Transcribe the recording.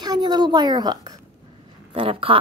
Tiny little wire hook that I've caught.